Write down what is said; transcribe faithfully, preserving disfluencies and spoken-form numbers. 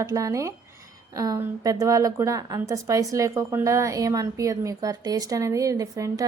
అట్లా అని పెద్దవాళ్ళకు కూడా అంత స్పైస్ లేకోకుండా ఏం అనిపించదు మీకు. ఆ టేస్ట్ అనేది డిఫరెంట్.